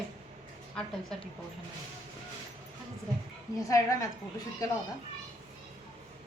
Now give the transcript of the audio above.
28 तारखेला पाऊस येणार आहे. या साईडला मी आज फोटोशूट केला होता.